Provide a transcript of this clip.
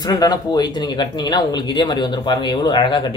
டிஃப்ரெண்டான பூ வைத்து நீங்கள் கட்டினீங்கன்னா உங்களுக்கு இதே மாதிரி வந்துடும். பாருங்கள் எவ்வளோ அழகாக கட்டி.